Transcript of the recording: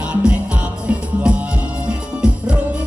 านให้ตาวาว รู้